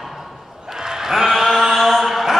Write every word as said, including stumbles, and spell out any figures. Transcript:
Now.